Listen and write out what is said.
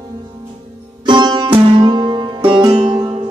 (no speech)